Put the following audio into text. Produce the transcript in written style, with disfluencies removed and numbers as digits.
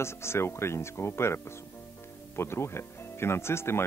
Всеукраїнського перепису. По-друге, фінансисти мають